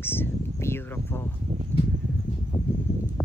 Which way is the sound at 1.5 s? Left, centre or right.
Centre.